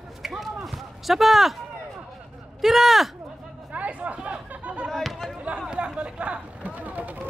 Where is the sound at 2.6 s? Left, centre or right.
Centre.